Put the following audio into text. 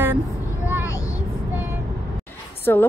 So look.